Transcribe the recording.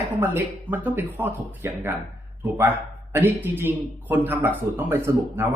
เพราะมันเล็กมันก็เป็นข้อถกเถียงกัน ถูกปะอันนี้จริงๆ คนทำหลักสูตรต้องไปสรุปนะ